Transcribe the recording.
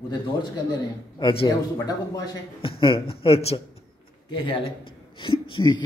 اوہدے دور چ کہندے رہے آں۔ اچھا۔ ایہہ اس توں وڈا بدمعاش ہے۔ اچھا۔ کی خیال ہے؟ ٹھیک۔